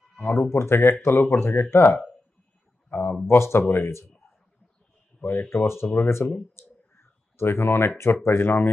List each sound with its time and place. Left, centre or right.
0.2 s speech: left
2.9 s a sound: left
3.3 s a man's voice: left
5.2 s speech: left
6.0 s a man's voice: left
6.5 s clicking: left
8.2 s speech: left